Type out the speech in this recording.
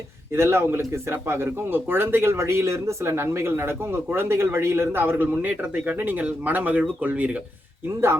இதெல்லாம் உங்களுக்கு சிறப்பாக இருக்கும். உங்க குழந்தைகள் வழியிலிருந்து சில நன்மைகள் நடக்கும். உங்க குழந்தைகள் வழியிலிருந்து அவர்கள் முன்னேற்றத்தை கண்டு நீங்கள் மனமகிழ்வு கொள்வீர்கள். இந்த